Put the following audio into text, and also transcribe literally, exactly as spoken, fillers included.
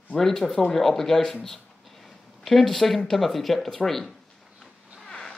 Ready to fulfill your obligations. Turn to Second Timothy chapter three.